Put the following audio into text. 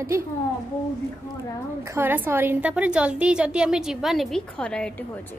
ହଁ, ବହୁତ ଖରା। ଖରା ସରିନି, ତାପରେ ଜଲ୍ଦି ଯଦି ଆମେ ଯିବାନି ବି ଖରା ଏଠି ହେଉଛି।